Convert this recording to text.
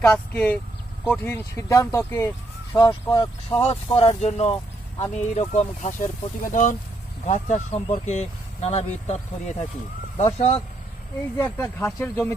কাজকে, কঠিন সিদ্ধান্তকে সহজ করার জন্য আমি এইরকম ঘাসের প্রতিবেদন, ঘাস চাষ সম্পর্কে নানাবিধ তথ্য দিয়ে থাকি। দর্শক, এই যে একটা ঘাসের জমি।